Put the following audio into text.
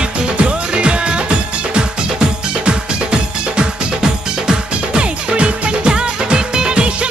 तू गोरिया। मैं कुड़ी पंजाब दी, मेरा।